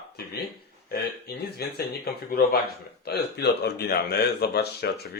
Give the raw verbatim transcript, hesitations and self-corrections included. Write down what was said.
T V e, i nic więcej nie konfigurowaliśmy. To jest pilot oryginalny, zobaczcie oczywiście.